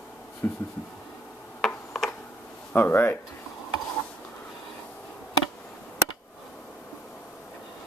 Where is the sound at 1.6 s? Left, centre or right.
Centre.